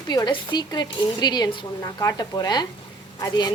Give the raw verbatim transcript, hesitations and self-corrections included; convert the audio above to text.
ரெசிபியோட secret ingredients ஒன்று நான் காட்ட போகிறேன். அது.